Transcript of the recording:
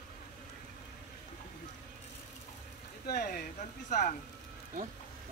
Itu daun pisang. Hah?